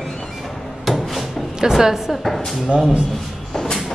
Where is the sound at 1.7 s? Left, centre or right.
Centre.